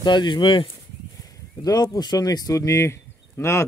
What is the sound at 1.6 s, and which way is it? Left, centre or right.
Speech, left.